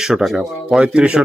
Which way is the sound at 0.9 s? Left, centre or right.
Centre.